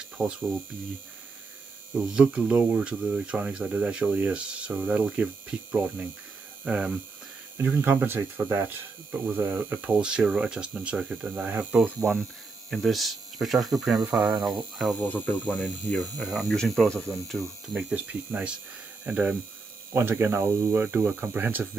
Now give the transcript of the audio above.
Pulse will look lower to the electronics than it actually is, so that'll give peak broadening. And you can compensate for that, but with a pulse zero adjustment circuit. And I have both one in this spectroscopy preamplifier, and I have also built one in here. I'm using both of them to make this peak nice. And once again, I'll do a comprehensive